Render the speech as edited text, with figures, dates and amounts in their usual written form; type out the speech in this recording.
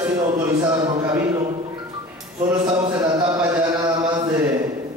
Sido autorizada por Cabildo. Solo estamos en la etapa ya nada más de